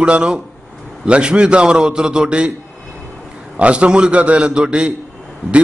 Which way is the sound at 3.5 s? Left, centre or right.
Centre.